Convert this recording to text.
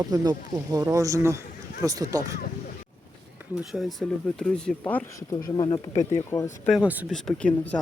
Зроблено, огорожено, просто топ. Получається, любі друзі, парк, що то вже можна попити якогось пива, собі спокійно взяти.